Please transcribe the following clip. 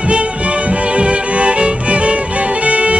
(no speech)